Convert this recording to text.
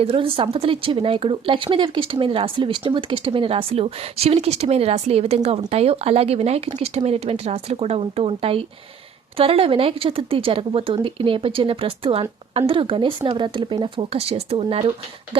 రోజులు సంపదలు ఇచ్చే వినాయకుడు, లక్ష్మీదేవికి ఇష్టమైన రాశులు, విష్ణుమూర్తికి ఇష్టమైన రాశులు, శివునికి ఇష్టమైన రాశులు ఏ విధంగా ఉంటాయో అలాగే వినాయకునికి ఇష్టమైనటువంటి రాశులు కూడా ఉంటూ ఉంటాయి. త్వరలో వినాయక చతుర్థి జరగబోతోంది. ఈ నేపథ్యంలో ప్రస్తుతం అందరూ గణేష్ నవరాత్రులపైన ఫోకస్ చేస్తూ ఉన్నారు.